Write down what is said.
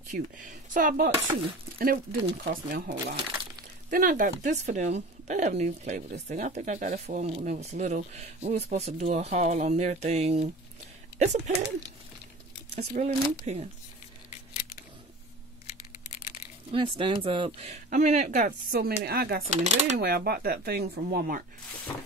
Cute. So I bought two, and it didn't cost me a whole lot. Then I got this for them. They haven't even played with this thing. I think I got it for them when they was little. We were supposed to do a haul on their thing. It's a pen. It's a really neat pen. And it stands up. I mean, it got so many. I got so many. But anyway, I bought that thing from Walmart.